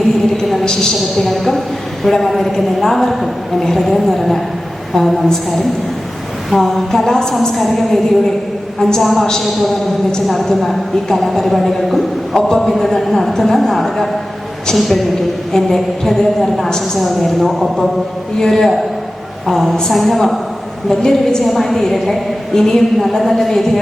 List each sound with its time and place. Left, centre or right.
0.6 s a woman's voice: centre
7.5 s a woman's voice: centre
12.4 s a woman's voice: centre
17.0 s a woman's voice: centre
21.4 s a woman's voice: centre